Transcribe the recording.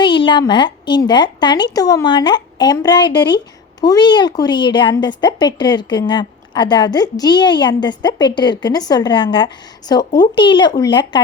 இல்லாமல் இந்த தனித்துவமான எம்ப்ராய்டரி புவியியல் குறியீடு அந்தஸ்தை பெற்றிருக்குங்க. அதாவது GI அந்தஸ்தை பெற்றிருக்குன்னு சொல்கிறாங்க. ஸோ ஊட்டியில் உள்ள